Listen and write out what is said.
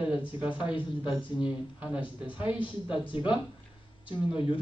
たちが祭司たちに話して、祭司たちが罪の許